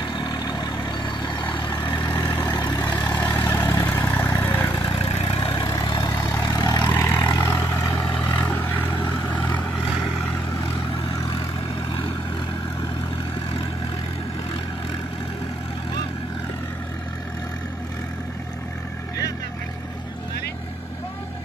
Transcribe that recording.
(no speech)